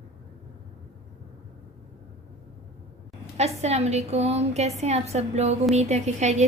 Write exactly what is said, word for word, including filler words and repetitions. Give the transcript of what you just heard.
अस्सलाम वालेकुम, कैसे हैं आप सब लोग? उम्मीद है कि खैरियत।